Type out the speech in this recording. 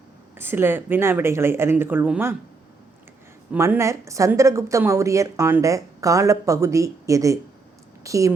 சில வினாவிடைகளை அறிந்து கொள்வோமா? மன்னர் சந்திரகுப்த மௌரியர் ஆண்ட காலப்பகுதி எது? கிமு.